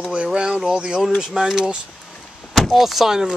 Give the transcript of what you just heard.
The way around, all the owner's manuals, all sign of